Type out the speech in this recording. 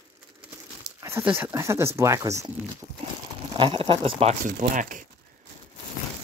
I thought this box was black.